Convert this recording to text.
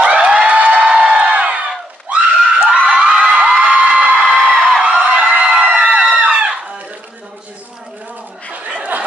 여러분들 너무 죄송하고요.